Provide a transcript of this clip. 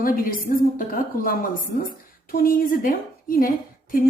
Kullanabilirsiniz. Mutlaka kullanmalısınız. Toniğinizi de yine temiz.